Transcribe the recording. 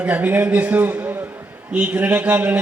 అభినందిస్తూ ఈ క్రీడాకారులను.